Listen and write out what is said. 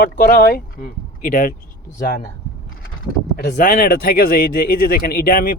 করা হয়, এটা যায় না, এটা যায় না, এটা থেকে যায়। এই যে দেখেন, এটা আমি।